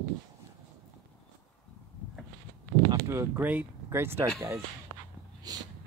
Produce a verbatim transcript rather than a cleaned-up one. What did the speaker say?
Off to a great, great start, guys.